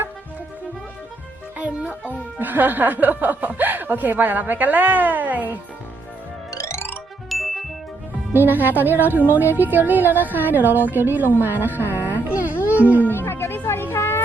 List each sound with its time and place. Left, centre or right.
1.5 s a child's voice: right
6.7 s music: left
7.3 s ding: centre
8.3 s a woman's voice: right
11.9 s music: right
12.5 s music: left
12.8 s a woman's voice: right
13.2 s music: left
13.7 s a sound: left